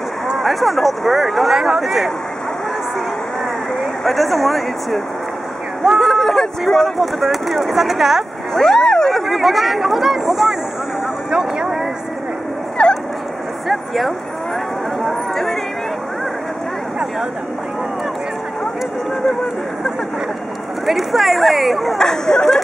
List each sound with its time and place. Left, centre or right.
0.4 s speech: centre
3.8 s speech: centre
8.5 s a sound: centre
9.2 s speech: centre
11.2 s vehicle: centre
12.8 s dog: left
13.7 s speech: centre
15.0 s a sound: centre
20.8 s speech: centre